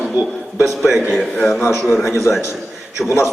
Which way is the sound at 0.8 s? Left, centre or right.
Centre.